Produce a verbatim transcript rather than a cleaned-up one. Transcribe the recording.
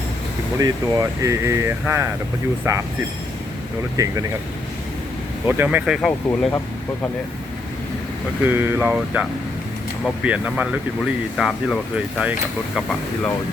Liqui Moly ตัว เอ เอ ห้า ดับเบิลยู สามสิบ ตัวรถเก๋งตัวนี้ครับ รถยังไม่เคยเข้าศูนย์เลยครับรถคันนี้ ก็คือเราจะเอามาเปลี่ยนน้ำมัน Liqui Moly ตามที่เราเคยใช้กับรถกระบะที่เรา